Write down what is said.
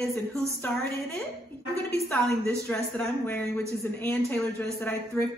And who started it. I'm gonna be styling this dress that I'm wearing, which is an Ann Taylor dress that I thrifted.